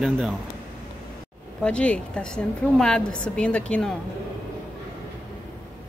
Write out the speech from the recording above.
Grandão. Pode ir, tá sendo filmado, subindo aqui no...